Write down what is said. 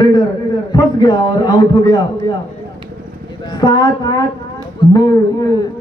Raider फंस गया और आउट हो गया। 7 मऊ।